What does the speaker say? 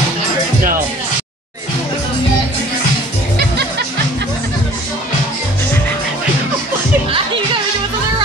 No. You gotta do it.